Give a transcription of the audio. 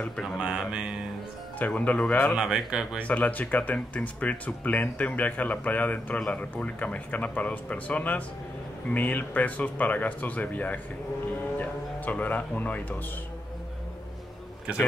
El primer No mames. Segundo lugar. Es una beca, güey. Ser la chica Teen Spirit suplente, un viaje a la playa dentro de la República Mexicana para dos personas, 1,000 pesos para gastos de viaje. Y ya, solo era uno y dos. Que